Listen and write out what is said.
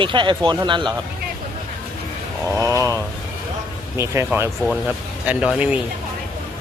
มีแค่ iPhone เท่านั้นเหรอครับ อ๋อ มีแค่ของ iPhone ครับ Android ไม่มี